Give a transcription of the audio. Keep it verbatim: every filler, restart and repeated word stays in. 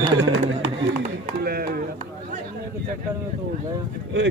ले। के चक्कर में तो हो गया।